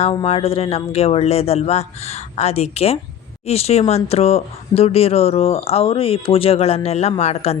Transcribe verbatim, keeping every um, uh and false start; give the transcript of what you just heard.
ನಾವು ಮಾಡಿದ್ರೆ ನಮಗೆ ಒಳ್ಳೆಯದಲ್ವಾ? ಅದಕ್ಕೆ ಈ ಶ್ರೀಮಂತರು, ದುಡ್ಡಿರೋರು ಅವರು ಈ ಪೂಜೆಗಳನ್ನೆಲ್ಲ ಮಾಡ್ಕೊಂತಾರೆ.